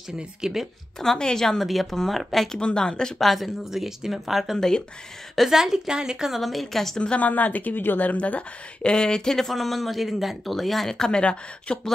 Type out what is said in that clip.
Gibi. Tamam, heyecanlı bir yapım var. Belki bundandır. Bazen hızlı geçtiğimin farkındayım. Özellikle hani kanalımı ilk açtığım zamanlardaki videolarımda da telefonumun modelinden dolayı hani kamera çok